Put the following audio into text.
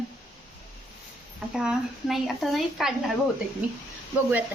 आता नाही, आता नाही काढणार बहुतेक मी, बघूयात.